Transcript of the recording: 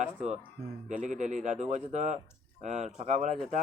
আসতো daily daily. দাদু বলছে তো সকালবেলা যেতাম।